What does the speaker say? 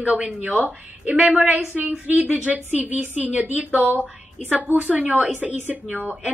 Gawin nyo, i-memorize nyo yung 3-digit CVC nyo dito, isa puso nyo, isa isip nyo, and